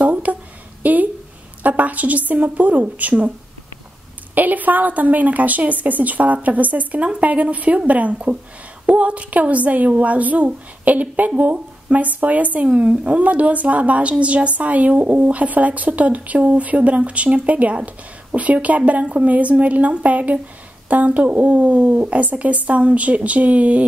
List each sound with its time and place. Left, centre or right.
0.0 s a sound: right
0.8 s a woman's voice: right
4.4 s a woman's voice: right